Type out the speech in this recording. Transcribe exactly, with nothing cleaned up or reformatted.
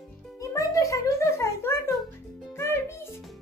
Le mando saludos a Eduardo Calvis.